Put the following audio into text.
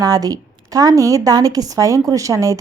నాది. కానీ దానికి స్వయం కృషి అనేది.